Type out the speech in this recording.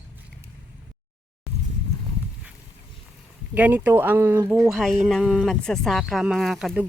Ganito ang buhay ng magsasaka, mga kadugo.